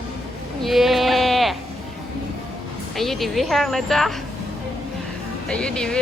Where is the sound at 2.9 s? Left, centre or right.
Centre.